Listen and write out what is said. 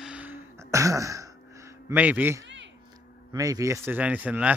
Maybe if there's anything left.